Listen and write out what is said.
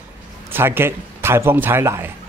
才给台风才来。